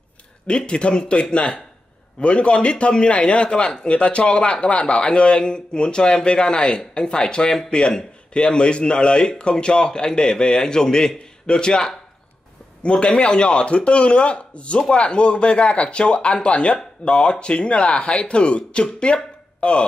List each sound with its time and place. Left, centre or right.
0.5 s a man's voice: left